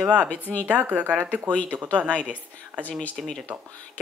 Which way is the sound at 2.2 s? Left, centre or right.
Right.